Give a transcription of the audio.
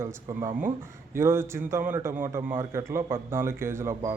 తెలుసుకుందాము. ఈరోజు చింతామణి టమోటా మార్కెట్లో 14 కేజీల బాక్స్.